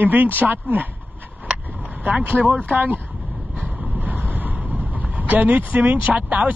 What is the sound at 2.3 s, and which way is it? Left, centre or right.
Speech, right.